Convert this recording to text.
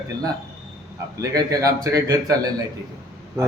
ना. आपले काय ते आमचं काही घर चाललेलं नाही तिथे.